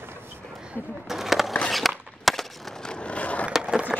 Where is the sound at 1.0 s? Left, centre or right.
Centre.